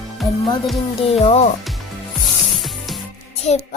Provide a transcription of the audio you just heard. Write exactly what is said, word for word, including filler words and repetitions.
멤버들인데요. 제발.